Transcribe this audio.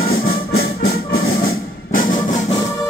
(no speech)